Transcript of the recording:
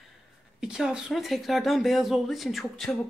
2 hafta sonra tekrardan beyaz olduğu için çok çabuk.